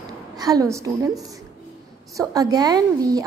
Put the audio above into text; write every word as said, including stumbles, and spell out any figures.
Hello students. So again we